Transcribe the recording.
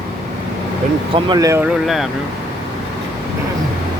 เป็น common rail รุ่นแรกนะ